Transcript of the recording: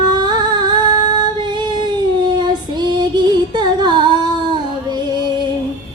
असे गीत गावे.